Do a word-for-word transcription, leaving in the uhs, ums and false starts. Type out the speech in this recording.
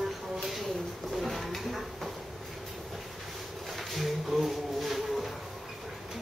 Cover เพลงกลัวนะคะ เพลงกลัว